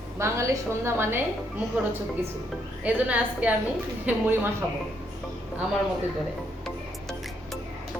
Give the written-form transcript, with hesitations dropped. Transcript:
বাঙালির সন্ধ্যা মানে মুখরোচক কিছু, এজন্য আজকে আমি মুড়ি মাখাবো আমার মতো করে।